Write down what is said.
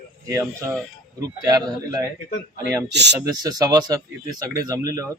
हे आमचा ग्रुप तयार झालेला आहे आणि आमचे सदस्य सभासद इथे सगळे जमलेले आहोत.